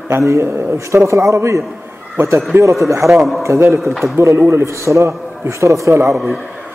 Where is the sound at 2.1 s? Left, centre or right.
Right.